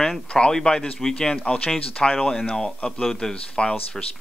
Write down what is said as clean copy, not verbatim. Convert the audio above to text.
Probably by this weekend, I'll change the title and I'll upload those files for